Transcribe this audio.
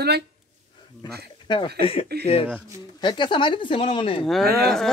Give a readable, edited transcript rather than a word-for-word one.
হ্যাঁ, কেসা মারি দিছে মনে মনে।